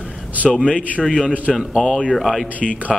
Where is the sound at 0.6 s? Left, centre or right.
Left.